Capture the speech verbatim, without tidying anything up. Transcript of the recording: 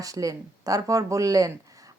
হাসলেন। তারপর বললেন,